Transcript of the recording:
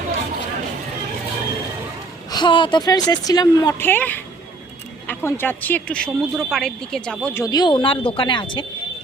হ্যাঁ, তো ফ্রেন্ডস এসেছিলাম মঠে, এখন যাচ্ছি একটু সমুদ্র পাড়ের দিকে যাব, যদিও ওনার দোকানে আছে।